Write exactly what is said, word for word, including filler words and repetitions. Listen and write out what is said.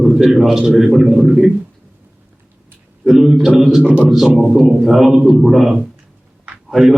ప్రత్యేక రాష్ట్రం ఏర్పడినప్పటికీ తెలుగు చలనచిత్ర పరిశ్రమ మొత్తం యావత్తు కూడా హైదరాబాద్.